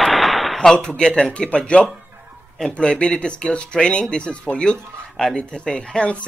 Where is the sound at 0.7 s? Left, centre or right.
Centre.